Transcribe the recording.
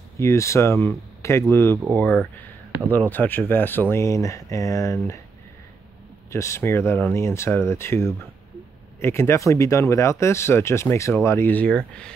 Use some keg lube or a little touch of Vaseline and just smear that on the inside of the tube. It can definitely be done without this, so it just makes it a lot easier.